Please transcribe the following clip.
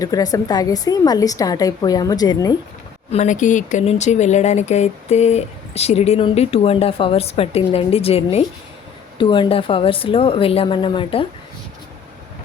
చెరుకు రసం తాగేసి మళ్ళీ స్టార్ట్ అయిపోయాము జర్నీ. మనకి ఇక్కడ నుంచి వెళ్ళడానికైతే షిరిడి నుండి 2.5 అవర్స్ పట్టిందండి జర్నీ. 2.5 అవర్స్లో వెళ్ళామన్నమాట.